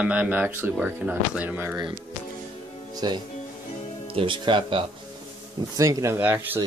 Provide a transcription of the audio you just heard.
I'm actually working on cleaning my room. See, there's crap out. I'm thinking of actually